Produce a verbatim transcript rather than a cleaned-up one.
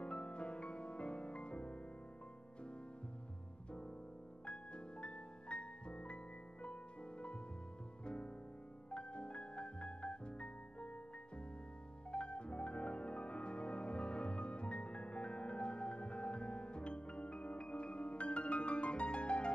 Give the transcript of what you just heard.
(no speech)